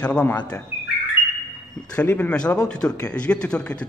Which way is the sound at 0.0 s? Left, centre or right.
Centre.